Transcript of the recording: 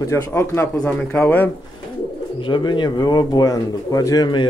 Chociaż okna pozamykałem, żeby nie było błędu. Kładziemy je.